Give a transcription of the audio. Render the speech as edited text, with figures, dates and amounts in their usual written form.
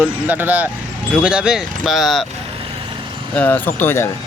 লাটাটা ঢুকে যাবে বা শক্ত হয়ে যাবে।